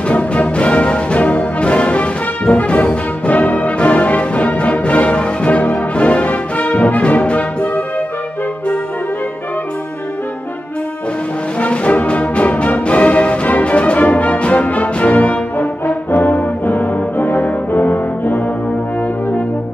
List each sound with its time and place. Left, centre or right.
0.1 s music: left
11.6 s music: left